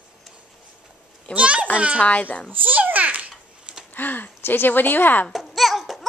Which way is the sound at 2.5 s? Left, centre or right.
Right.